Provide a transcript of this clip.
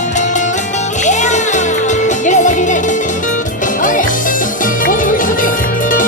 Iya. Gini lagi nih. Oke. Putih, putih, putih.